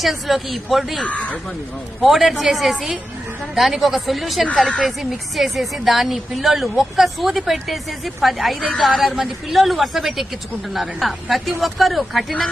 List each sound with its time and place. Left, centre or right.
0.0 s a woman's voice: centre
1.0 s speech: left
2.0 s a woman's voice: centre